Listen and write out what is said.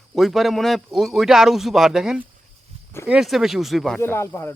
ওই পারে মনে হয় ওইটা আরো উঁচু পাহাড়, দেখেন এর চেয়ে বেশি উঁচু পাহাড়টা। লাল পাহাড়।